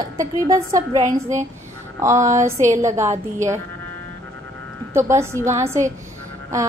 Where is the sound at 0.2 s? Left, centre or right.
Centre.